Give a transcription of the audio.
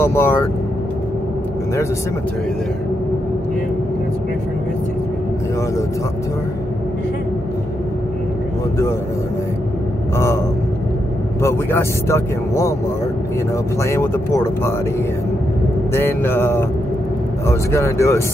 Walmart, and there's a cemetery there. Yeah, that's my friend Mitzi's. You want to go talk to her? Mm-hmm. We'll do it another night. But we got stuck in Walmart, you know, playing with the porta potty, and then I was gonna do a